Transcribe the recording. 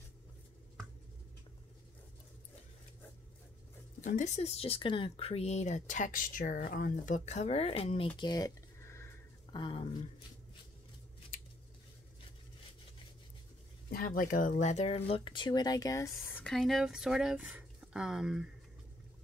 And this is just going to create a texture on the book cover and make it have like a leather look to it, I guess, kind of, sort of.